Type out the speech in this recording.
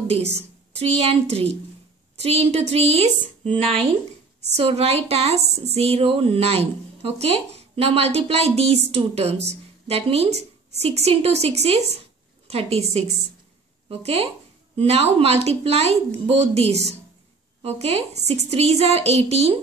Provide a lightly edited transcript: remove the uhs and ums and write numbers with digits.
This 3 and 3. 3 into 3 is 9. So write as 0, 9. Okay. Now multiply these two terms. That means 6 into 6 is 36. Okay. Now multiply both these. Okay. 6 3s are 18.